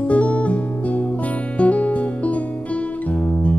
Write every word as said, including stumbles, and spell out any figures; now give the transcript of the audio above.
(no speech)